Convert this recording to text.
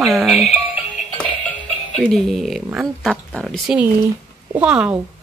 Widih, mantap. Taruh di sini. Wow.